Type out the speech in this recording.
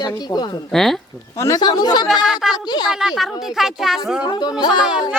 হ্যাঁ। অনেক রুটি খাইতে আসি, কোন কোন সময়।